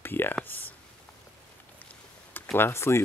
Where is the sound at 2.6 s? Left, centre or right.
Left.